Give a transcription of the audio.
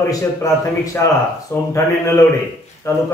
परिषद प्राथमिक शाळा सोमठाणे नलवडे, तालुका.